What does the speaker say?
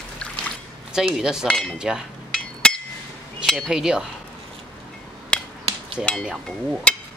蒸鱼的时候，我们就切配料，这样两不误。